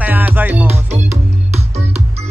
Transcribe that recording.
Tay dây mò xuống.